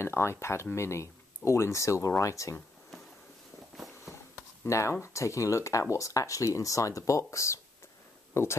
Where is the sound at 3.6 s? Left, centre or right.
Centre.